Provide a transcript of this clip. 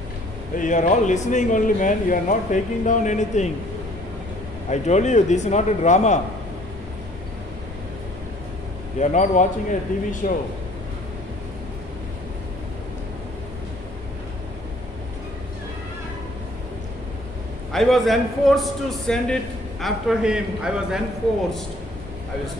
Hey, you are all listening only, man. You are not taking down anything. I told you, this is not a drama. You are not watching a TV show. I was enforced to send it after him. I was enforced. I was.